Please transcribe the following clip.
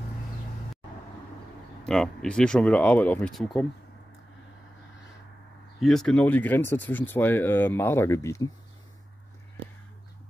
Ja, ich sehe schon wieder Arbeit auf mich zukommen. Hier ist genau die Grenze zwischen zwei Mardergebieten.